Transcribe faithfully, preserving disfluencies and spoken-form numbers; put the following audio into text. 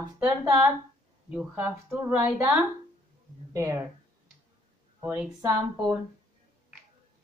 After that, you have to write a verb. For example,